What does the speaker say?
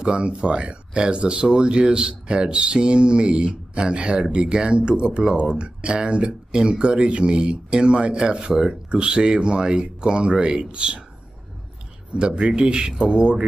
Gunfire, as the soldiers had seen me and had begun to applaud and encourage me in my effort to save my comrades. The British awarded